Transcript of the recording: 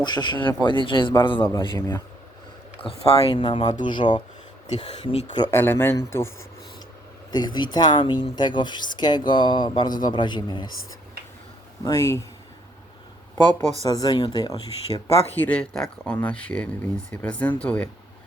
Muszę szczerze powiedzieć, że jest bardzo dobra ziemia. Taka fajna, ma dużo tych mikroelementów, tych witamin, tego wszystkiego. Bardzo dobra ziemia jest. No i po posadzeniu tej oczywiście pachiry, tak ona się mniej więcej prezentuje.